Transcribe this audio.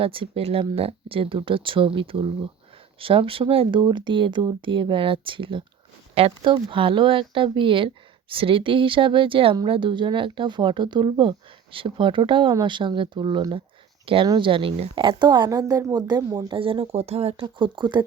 কাছে পেলাম না যে দুটো ছবি তুলব। সব সময় দূর দিয়ে দূর দিয়ে বেড়াচ্ছিল। এত ভালো একটা বিয়ের স্মৃতি হিসাবে যে আমরা দুজনে একটা ফটো তুলব, সে ফটোটাও আমার সঙ্গে তুললো না, কেন জানি না। এত আনন্দের মধ্যে মনটা যেন কোথাও একটা খুঁতখুঁতে।